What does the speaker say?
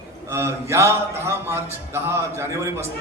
या 10 मार्च, 10 जानेवारीपासून.